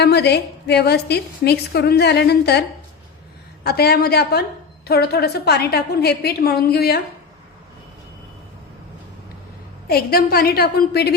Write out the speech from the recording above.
यामध्ये व्यवस्थित मिक्स करून झाल्यानंतर आता यामध्ये आपण थोडं थोडंसं पाणी टाकून हे पीठ मळून घेऊया. एकदम पाणी टाकून पीठ.